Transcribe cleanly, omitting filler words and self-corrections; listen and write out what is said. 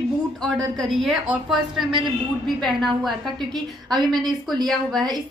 Boot order करी है और फर्स्ट टाइम मैंने बूट भी पहना हुआ था क्योंकि अभी मैंने इसको लिया हुआ है। इस